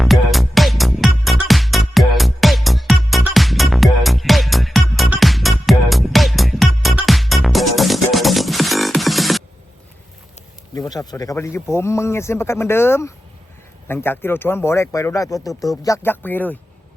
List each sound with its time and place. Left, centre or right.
0.0 s music: centre
10.8 s speech: centre